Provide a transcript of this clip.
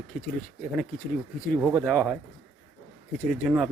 খিচুড়ি, এখানে খিচুড়ি ভোগও দেওয়া হয়। খিচুড়ির জন্য।